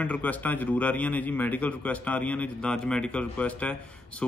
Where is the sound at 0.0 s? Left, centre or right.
Centre.